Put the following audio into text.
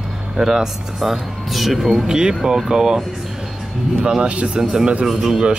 Raz, dwa, trzy półki po około 12 cm długości.